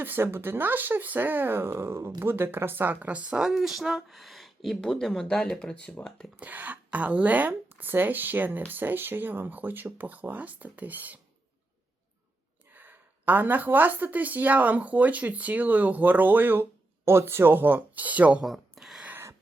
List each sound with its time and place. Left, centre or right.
0.0 s speech: right; by 6.1 s centre
6.4 s speech: right
12.7 s speech: right
18.4 s a sound: centre